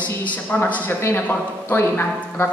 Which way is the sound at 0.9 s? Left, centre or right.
Left.